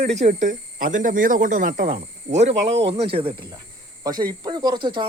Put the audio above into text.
ഇടിച്ചിട്ട് അതിന്റെ മീതെ കൊണ്ട് നട്ടതാണ്. ഒരു വളവും ഒന്നും ചെയ്തിട്ടില്ല. പക്ഷേ ഇപ്പോഴും കുറച്ച്.